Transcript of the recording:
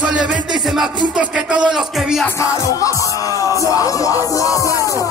Solo evento hice más puntos que todos los que viajaron. ¡Guau, guau, guau, bueno!